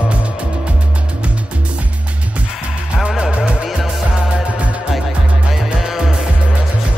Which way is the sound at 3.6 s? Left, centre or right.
Centre.